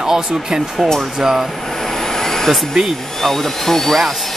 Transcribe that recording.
Also control the speed of the progress.